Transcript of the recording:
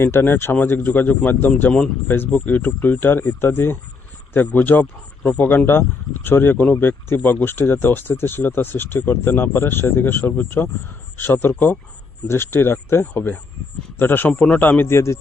Internet, সামাজিক যোগাযোগ মাধ্যম যেমন ফেসবুক, ইউটিউব, টুইটার ইত্যাদিতে গুজব, প্রোপাগান্ডা ছড়িয়ে কোনো ব্যক্তি বা গোষ্ঠী যাতে অস্থিতিশীলতা সৃষ্টি করতে না পারে, সেদিকে সর্বোচ্চ সতর্ক দৃষ্টি রাখতে হবে। তো এটা সম্পূর্ণটা আমি দিয়ে দিচ্ছি।